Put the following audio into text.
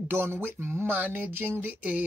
Done with managing the